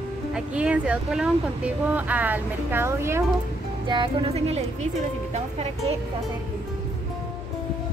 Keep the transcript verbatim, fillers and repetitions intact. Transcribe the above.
Aquí en Ciudad Colón, contigo al Mercado Viejo. Ya conocen el edificio, los invitamos para que se acerquen.